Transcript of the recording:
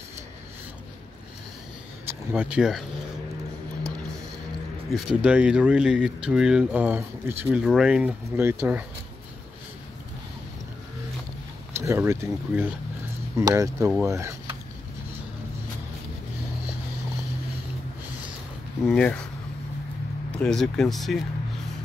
But yeah, if today it will rain later, everything will melt away. Yeah, as you can see,